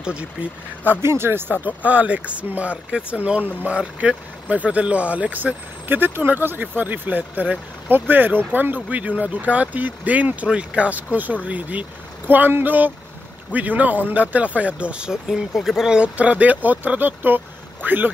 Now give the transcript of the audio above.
MotoGP. A vincere è stato Alex Marquez, non Marc, ma il fratello Alex, che ha detto una cosa che fa riflettere, ovvero quando guidi una Ducati dentro il casco sorridi, quando guidi una Honda te la fai addosso. In poche parole ho tradotto quello.